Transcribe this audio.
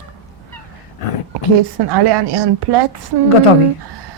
Okay, es sind alle an ihren Plätzen. Gotowi.